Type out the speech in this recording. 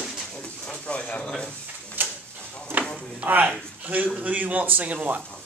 I probably have enough. All right, who you want singing what?